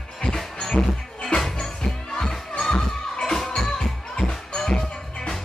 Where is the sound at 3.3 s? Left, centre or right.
Centre.